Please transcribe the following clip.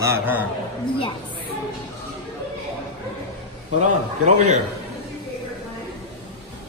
Lot, huh? Yes. Hold on. Get over here.